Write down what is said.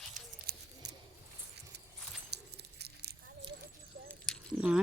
நான்.